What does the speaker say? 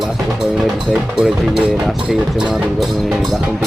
লাস্টে সবাই মিলে ডিসাইড করেছি যে লাস্টেই হচ্ছে মা দুর্গা মানে বাসন্তী।